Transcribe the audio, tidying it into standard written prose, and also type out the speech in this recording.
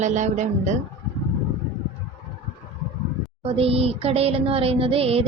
എല്ലാം ഇവിടെ ഉണ്ട്. അപ്പോൾ അത് ഈ കടയിലെന്ന് പറയുന്നത് ഏത്